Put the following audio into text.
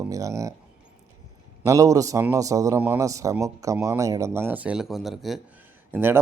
பூமி தாங்க. நல்ல ஒரு சன்ன சதுரமான சமுக்கமான இடம் தாங்க சேலுக்கு வந்திருக்கு. இந்த இடம்.